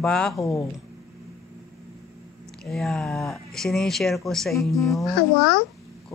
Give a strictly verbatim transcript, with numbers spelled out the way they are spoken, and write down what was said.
Trabaho. Kaya sinishare ko sa inyo. Hello?